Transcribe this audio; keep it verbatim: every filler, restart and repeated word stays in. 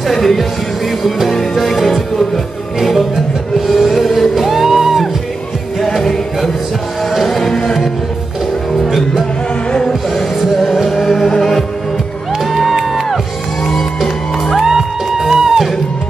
ใช่แต่ยังมีผู้ใดในใจก็ถือโอกาสตรงนี้บอกกันซะเลย จะคิดยังไงกับฉัน ก็แล้วแต่เธอ